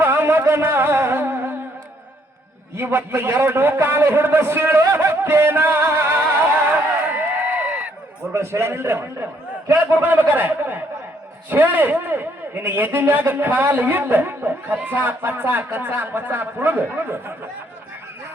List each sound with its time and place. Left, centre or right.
0.0 s music: right
2.7 s a sound: right
8.3 s a man's voice: right